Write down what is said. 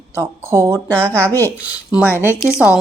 ต่อโค้ดนะคะพี่หมายเลขที่2